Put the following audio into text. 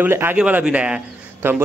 बोले आगे वाला भी नया है। तो हम।